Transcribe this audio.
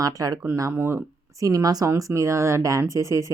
మాట్లాడుకున్నాము. Cinema songs మీద dances.